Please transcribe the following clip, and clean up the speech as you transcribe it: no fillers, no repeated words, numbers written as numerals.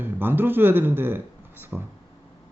만들어줘야 되는데, 봐.